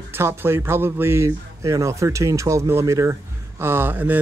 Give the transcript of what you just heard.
Top plate, probably, you know, 13, 12 millimeter. And then